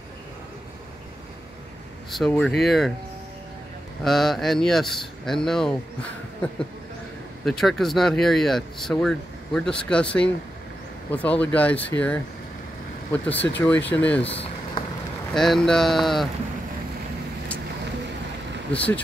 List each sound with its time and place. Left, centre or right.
2.0 s speech: centre
4.0 s speech: centre
7.4 s speech: centre
11.1 s speech: centre
14.2 s vehicle: left
15.3 s speech: centre
18.7 s speech: centre